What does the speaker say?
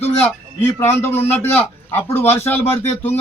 ఈ ప్రాంతంలో ఉన్నట్టుగా అప్పుడు వర్షాలు పడితే తుంగ.